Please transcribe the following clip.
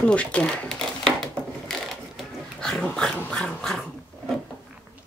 Ножки. Хрум, хрум, хрум, хрум.